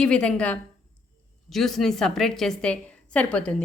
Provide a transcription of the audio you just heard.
ఈ విధంగా జ్యూస్ని సపరేట్ చేస్తే సరిపోతుంది.